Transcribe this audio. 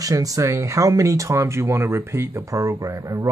Saying how many times you want to repeat the program, and